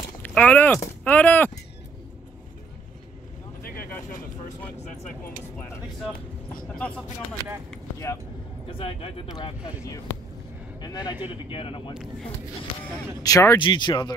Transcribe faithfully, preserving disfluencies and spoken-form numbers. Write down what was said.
Oh no! Oh no! I think I got you on the first one because that second one was flat. I think so. I felt something on my back. Yeah, because I, I did the wrap cut as you. And then I did it again and I went. Gotcha. Charge each other.